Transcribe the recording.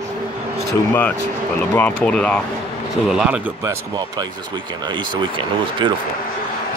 It's too much. But LeBron pulled it off. So there was a lot of good basketball plays this weekend, Easter weekend. It was beautiful.